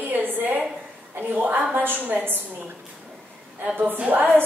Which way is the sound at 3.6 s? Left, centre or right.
Right.